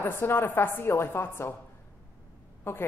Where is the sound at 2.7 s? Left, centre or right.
Left.